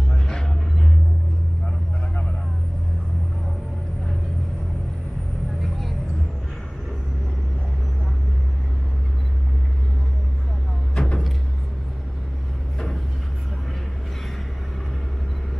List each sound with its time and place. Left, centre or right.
0.1 s music: centre
5.6 s vehicle: centre
11.0 s vehicle: centre
12.7 s a sound: centre